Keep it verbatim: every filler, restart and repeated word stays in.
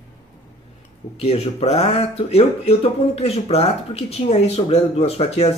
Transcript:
O queijo prato. Eu, eu tô pondo queijo prato porque tinha aí sobrando duas fatias.